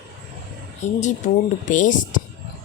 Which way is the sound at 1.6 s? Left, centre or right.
Left.